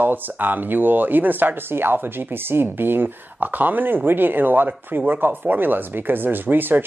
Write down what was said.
You will even start to see alpha GPC being a common ingredient in a lot of pre-workout formulas because there's research.